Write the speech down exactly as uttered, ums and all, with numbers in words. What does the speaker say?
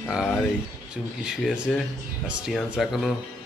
আর এই চুমকি শুয়েছে, আর শ্রিয়াংশ এখনো।